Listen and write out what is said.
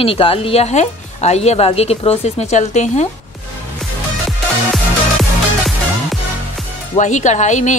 निकाल लिया है। आइए अब आगे के प्रोसेस में चलते हैं। वही कढ़ाई में